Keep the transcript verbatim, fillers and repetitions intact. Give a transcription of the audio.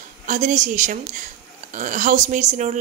അതിനുശേഷം ഹൗസ് മേറ്റ്സിനോടുള്ള.